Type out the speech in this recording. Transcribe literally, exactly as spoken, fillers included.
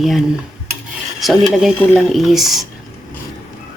Ayan. So, ang nilagay ko lang is